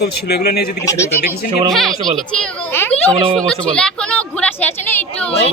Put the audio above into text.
ছিল, এগুলো নিয়ে যদি কিছু বলতেন, দেখেছেন কি? হ্যাঁ, দেখেছি, ওগুলো অনেক সুন্দর ছিল। এখনো ঘোরা শেষ হয়নি, একটু।